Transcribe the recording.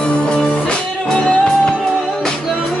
Sit without a sound.